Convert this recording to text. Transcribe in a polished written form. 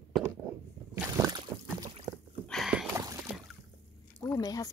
Ooh, my husband.